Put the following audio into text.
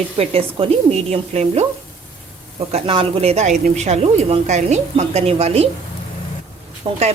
పెట్టేసుకొని మీడియం ఫ్లేమ్లో ఒక 4 లేదా 5 నిమిషాలు ఈ వంకాయల్ని మగ్గనివ్వాలి. వంకాయ.